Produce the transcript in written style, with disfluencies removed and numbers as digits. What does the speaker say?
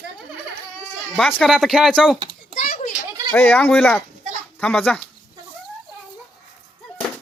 बास करा आता खेळायचं हो. अय, आंघोळीला थांबा जा.